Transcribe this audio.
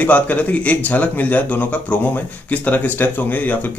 बात कर रहे थे कि एक झलक मिल जाए दोनों का प्रोमो में, किस तरह के स्टेप्स होंगे या फिर।